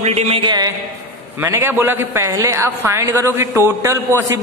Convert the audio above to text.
में क्या है, मैंने क्या बोला कि पहले आप फाइंड करो कि टोटल।